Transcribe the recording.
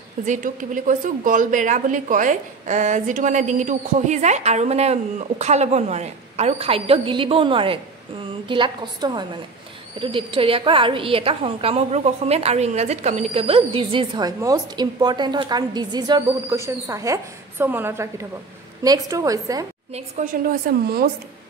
যিটো কি বুলি কৈছোঁ, গলবেৰা বুলি কয়, যিটো মানে ডিঙিটো উখহি যায় আৰু মানে উশাহ ল'ব নোৱাৰে আৰু খাদ্য গিলিবও নোৱাৰে, গিলাত কষ্ট হয় মানে, সেইটো ডিপথেৰিয়া কয়। আৰু ই এটা সংক্ৰামক ৰোগ অসমীয়াত আৰু ইংৰাজীত কমিউনিকেবল ডিজিজ হয়। মষ্ট ইম্পৰ্টেণ্ট হয়, কাৰণ ডিজিজৰ বহুত কুৱেশ্যনছ আহে, চ' মনত ৰাখি থ'ব। নেক্সট কুৱেশ্যনটো হৈছে মষ্ট।